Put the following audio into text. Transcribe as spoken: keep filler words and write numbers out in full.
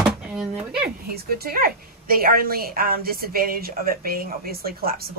And there we go, he's good to go. The only um, disadvantage of it being obviously collapsible.